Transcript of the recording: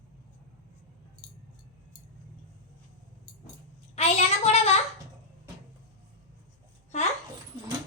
Eyeliner পরাবা? হ্যাঁ।